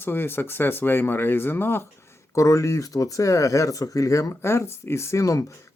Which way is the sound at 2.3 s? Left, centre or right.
Left.